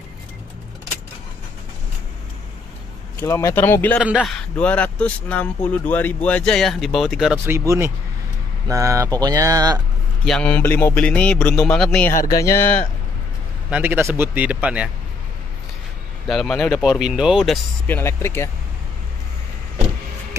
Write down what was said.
Kilometer mobilnya rendah, 262.000 aja ya, di bawah 300.000 nih. Nah, pokoknya yang beli mobil ini beruntung banget nih, harganya nanti kita sebut di depan ya. Dalamannya udah power window, udah spion elektrik ya.